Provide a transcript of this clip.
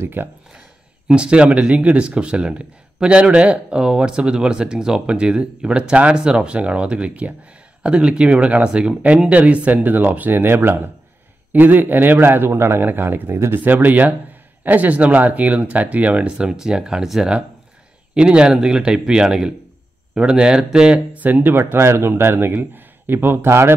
ശ്രദ്ധിക്കുക. ഇൻസ്റ്റാഗ്രാമിന്റെ ലിങ്ക് ഡിസ്ക്രിപ്ഷനിലുണ്ട്. ഇപ്പോൾ ഞാനിവിടെ വാട്സപ്പ് ഇതുപോലെ സെറ്റിങ്സ് ഓപ്പൺ ചെയ്ത് ഇവിടെ ചാറ്റ്സ് എന്ന ഓപ്ഷൻ കാണും, അത് ക്ലിക്ക് ചെയ്യുക. അത് ക്ലിക്ക് ചെയ്യുമ്പോൾ ഇവിടെ കാണാൻ സാധിക്കും എന്റെ റീസെൻഡ് എന്നുള്ള ഓപ്ഷൻ എനേബിൾ ആണ്. ഇത് എനേബിൾ ആയതുകൊണ്ടാണ് അങ്ങനെ കാണിക്കുന്നത്. ഇത് ഡിസേബിൾ ചെയ്യുക. അതിനുശേഷം നമ്മൾ ആർക്കെങ്കിലും ഒന്ന് ചാറ്റ് ചെയ്യാൻ വേണ്ടി ശ്രമിച്ച് ഞാൻ കാണിച്ചു തരാം. ഇനി ഞാൻ എന്തെങ്കിലും ടൈപ്പ് ചെയ്യുകയാണെങ്കിൽ ഇവിടെ നേരത്തെ സെൻഡ് ബട്ടണായിരുന്നു ഉണ്ടായിരുന്നെങ്കിൽ ഇപ്പം താഴെ